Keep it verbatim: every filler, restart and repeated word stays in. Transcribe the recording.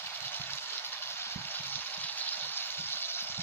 (no speech)